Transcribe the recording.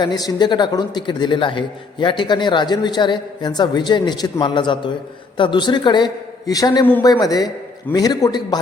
ठिकाणी शिंदे गटाकडून तिकीट दिलेलं आहे. या ठिकाणी राजन विचारे यांचा विजय निश्चित मानला जातोय. तर दुसरीकडे ईशान्य मुंबईमध्ये मिहीर कोटिक.